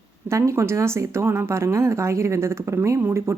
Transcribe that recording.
தண்ணி கொஞ்சம் தான் சேர்த்தோம். ஆனால் பாருங்கள், அந்த காய்கறி வெந்ததுக்கப்புறமே மூடி போட்டு.